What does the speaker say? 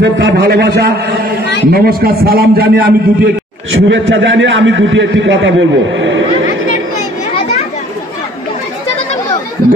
শ্রদ্ধা, ভালোবাসা, নমস্কার, সালাম জানিয়ে আমি দুটি শুভেচ্ছা জানিয়ে আমি দুটি একটি কথা বলবো।